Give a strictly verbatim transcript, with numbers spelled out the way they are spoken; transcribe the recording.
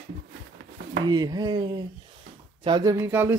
ये है चार्जर भी निकालो।